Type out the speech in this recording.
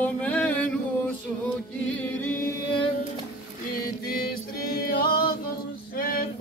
Σου, Κύριε, ή της τριάδος.